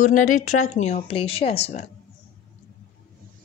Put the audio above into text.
Urinary tract neoplasia as well.